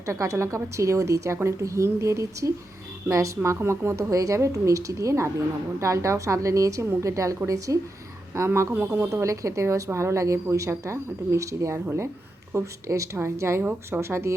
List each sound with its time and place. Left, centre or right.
0.0 s a woman's voice: right
8.3 s a woman's voice: right
9.2 s a woman's voice: right